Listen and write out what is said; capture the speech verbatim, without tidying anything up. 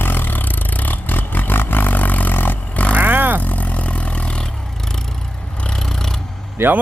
อ่า เดี๋ยว